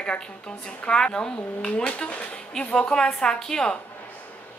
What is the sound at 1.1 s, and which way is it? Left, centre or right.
A woman's voice, left.